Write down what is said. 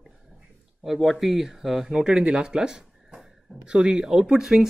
Or what we noted in the last class. So the output swings